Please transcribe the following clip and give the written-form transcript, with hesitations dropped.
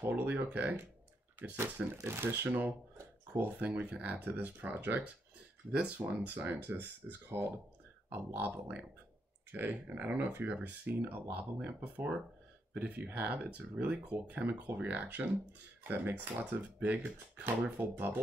Totally okay. It's just an additional cool thing we can add to this project. This one, scientists, is called a lava lamp. Okay, and I don't know if you've ever seen a lava lamp before, but if you have, it's a really cool chemical reaction that makes lots of big, colorful bubbles.